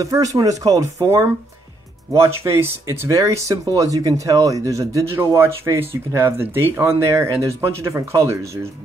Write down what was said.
The first one is called Forme Watch Face. It's very simple, as you can tell. There's a digital watch face, you can have the date on there, and there's a bunch of different colors. There's